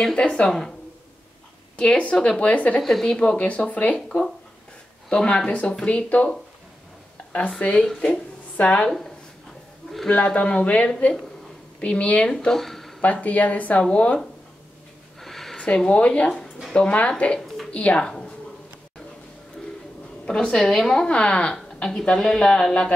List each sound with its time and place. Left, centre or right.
0.0 s speech: centre
1.8 s speech: left
2.8 s speech: centre
3.2 s speech: left
5.1 s speech: centre
7.6 s a woman's voice: left
8.8 s speech: centre
10.0 s speech: left
12.5 s speech: centre
13.0 s a woman's voice: left
15.1 s a sound: centre
15.5 s a woman's voice: centre
20.2 s a woman's voice: centre